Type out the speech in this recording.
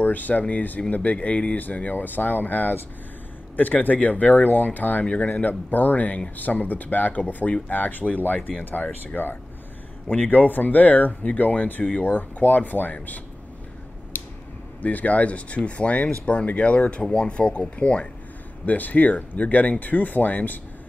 70s, even the big 80s, and you know, Asylum has. It's going to take you a very long time. You're going to end up burning some of the tobacco before you actually light the entire cigar. When you go from there, you go into your quad flames. These guys, it's two flames burned together to one focal point. This here, you're getting two flames.